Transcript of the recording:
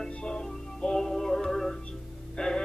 Ransom boards.